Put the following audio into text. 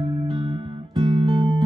(no speech)